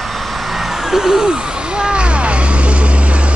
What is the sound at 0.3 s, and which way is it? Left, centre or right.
Vehicle, centre.